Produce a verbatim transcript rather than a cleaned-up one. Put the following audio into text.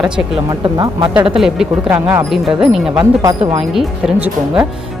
செக்கில் மட்டும்தான். மற்ற இடத்துல எப்படி கொடுக்குறாங்க அப்படின்றத நீங்கள் வந்து பார்த்து வாங்கி தெரிஞ்சுக்கோங்க.